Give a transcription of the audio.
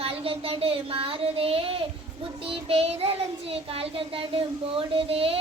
கால்கள் தடு மாறுதே, புத்தி பேதலஞ்சு கால்கள் தடும் போடுதே.